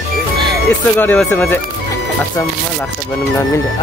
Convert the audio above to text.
यसो गरेपछि म चाहिँ अचम्म लाग्छ भनौँ न। मिल्दै।